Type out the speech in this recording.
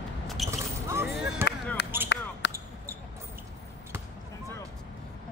0, 0. 10-0.